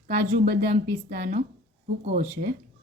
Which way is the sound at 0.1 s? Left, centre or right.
Right.